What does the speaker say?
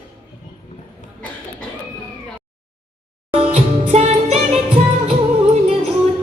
चांदण्याचा.